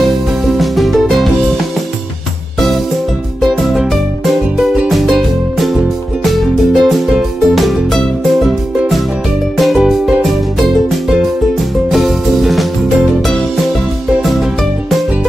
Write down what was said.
(no speech)